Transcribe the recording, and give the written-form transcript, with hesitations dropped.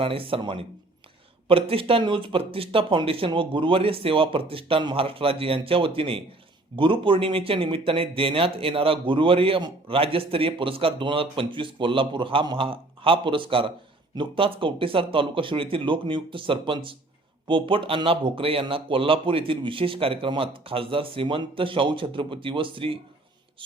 सन्मानित. प्रतिष्ठा न्यूज, प्रतिष्ठा फाउंडेशन व गुरुवर्य सेवा प्रतिष्ठान महाराष्ट्र राज्य यांच्या वतीने गुरुपौर्णिमेच्या निमित्ताने देण्यात येणारा गुरुवर्य राज्यस्तरीय पुरस्कार 2025 कोल्हापूर हा पुरस्कार नुकताच कवठेसार, तालुका शिरोळ येथील लोकनियुक्त सरपंच पोपट अण्णा भोकरे यांना कोल्हापूर येथील विशेष कार्यक्रमात खासदार श्रीमंत शाहू छत्रपती व श्री.